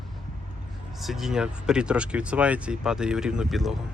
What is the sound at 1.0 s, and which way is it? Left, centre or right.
Speech, centre.